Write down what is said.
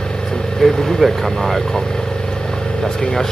Zum Elbe-Lübeck-Kanal kommen. Das ging ja